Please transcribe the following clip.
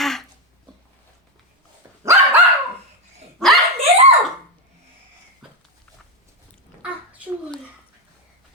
Ah, şunu.